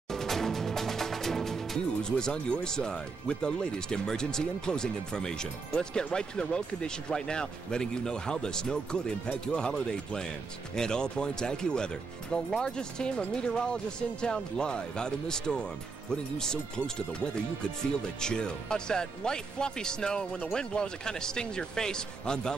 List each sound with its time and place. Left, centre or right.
0.1 s music: centre
2.0 s speech: centre